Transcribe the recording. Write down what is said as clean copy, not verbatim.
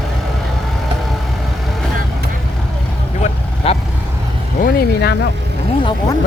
พี่วัน ครับ โอ้นี่มีน้ำแล้ว โอ้เราก่อน